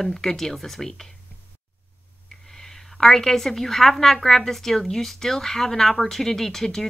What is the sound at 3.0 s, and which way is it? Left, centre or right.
Speech, centre.